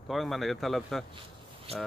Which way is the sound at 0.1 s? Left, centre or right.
Centre.